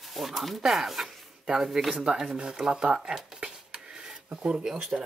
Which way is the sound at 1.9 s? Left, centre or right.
Right.